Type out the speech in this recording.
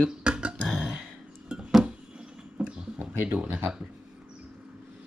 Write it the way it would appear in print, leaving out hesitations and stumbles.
ผมให้ดูนะครับ